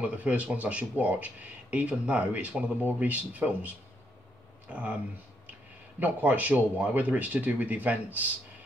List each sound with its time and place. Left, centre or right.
0.0 s speech: right
5.9 s speech: right